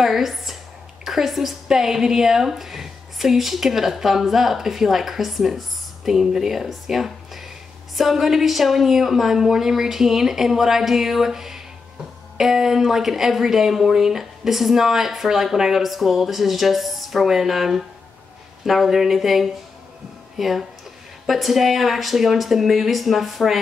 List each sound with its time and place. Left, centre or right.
0.0 s a woman's voice: centre